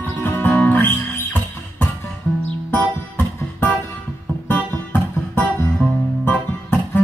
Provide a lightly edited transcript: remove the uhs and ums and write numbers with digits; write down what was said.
(no speech)